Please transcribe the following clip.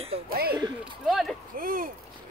The way. Move.